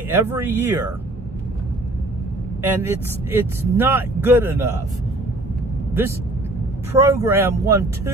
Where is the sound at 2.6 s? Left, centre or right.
Centre.